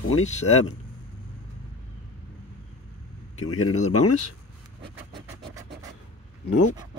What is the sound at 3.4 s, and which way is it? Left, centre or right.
Speech, left.